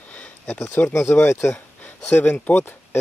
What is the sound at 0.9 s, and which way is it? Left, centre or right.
Speech, left.